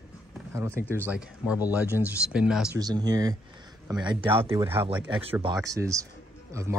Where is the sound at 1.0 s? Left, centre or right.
Centre.